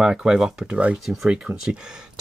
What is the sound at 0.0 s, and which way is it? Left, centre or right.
Speech, centre.